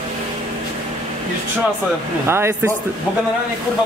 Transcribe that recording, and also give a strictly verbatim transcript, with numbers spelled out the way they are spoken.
Już trzymam sobie. A, jesteś... Bo, bo generalnie kurwa.